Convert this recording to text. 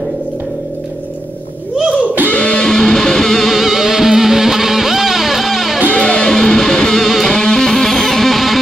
(no speech)